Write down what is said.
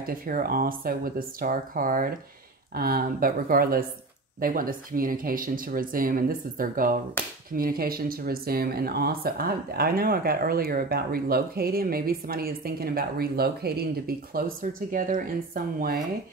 Here also with the Star card. But regardless, they want this communication to resume, and this is their goal, communication to resume. And also, I know I got earlier about relocating. Maybe somebody is thinking about relocating to be closer together in some way.